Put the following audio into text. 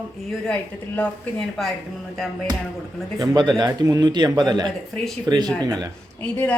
ഈ ഒരു ഐറ്റത്തിലൊക്കെ ഞാനിപ്പോൾ 1350-നാണ് കൊടുക്കുന്നത്. 80 അല്ല, 1380 അല്ലേ? Free shipping. Free shipping അല്ലേ? ഇത്.